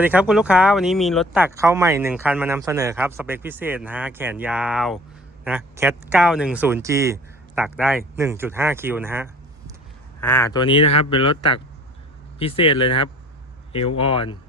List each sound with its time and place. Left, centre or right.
0.0 s speech: centre
10.2 s speech: centre